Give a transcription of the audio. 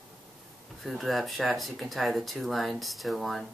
Food wrap shot so you can tie the two lines to one.